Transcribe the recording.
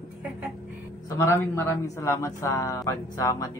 So maraming maraming salamat sa pagsama.